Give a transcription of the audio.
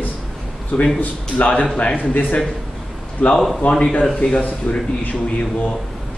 So went to larger clients and they said, cloud कौन data रखेगा, security issue, ये वो.